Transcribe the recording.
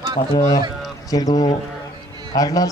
मात्र चेंडू अडला.